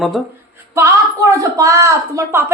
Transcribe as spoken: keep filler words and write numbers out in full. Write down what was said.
না তো। পাপ করেছো, পাপ। তোমার পাপের।